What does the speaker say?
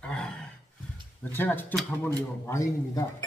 제가 직접 담은 와인입니다.